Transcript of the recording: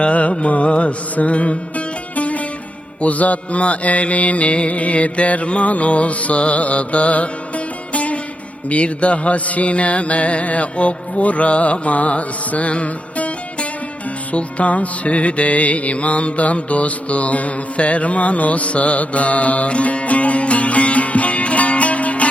Vuramazsın. Uzatma elini derman olsa da, bir daha sineme ok vuramazsın. Sultan Süleyman'dan dostum ferman olsa da.